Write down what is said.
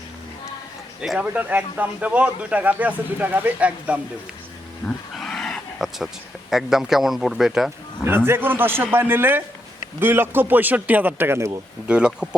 এই গাভিটার এক দাম দেবো, দুইটা গাভি আছে, দুইটা গাভি এক দাম দেবো। আচ্ছা আচ্ছা, একদম কেমন পড়বে এটা? এটা যে কোনো দর্শক ভাই নিলে 2,65,000 টাকা নেবো। 2 লক্ষ।